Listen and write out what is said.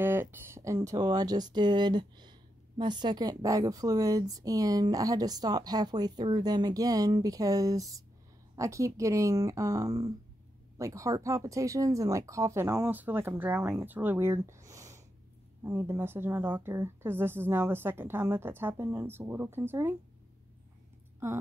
Until I just did my second bag of fluids, and I had to stop halfway through them again because I keep getting like heart palpitations and like coughing. I almost feel like I'm drowning. It's really weird. I need to message my doctor because this is now the second time that that's happened and it's a little concerning.